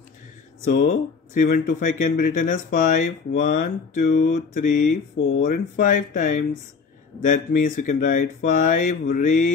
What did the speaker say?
So 3125 can be written as 5, 1, 2, 3, 4 and 5 times. That means we can write 5 raised.